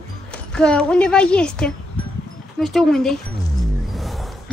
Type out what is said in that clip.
Că undeva este. Nu știu unde-i.